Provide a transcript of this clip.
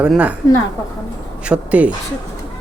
না? না, কখনো। সত্যি? সত্যি।